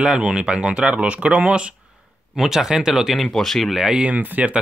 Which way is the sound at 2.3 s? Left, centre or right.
Centre.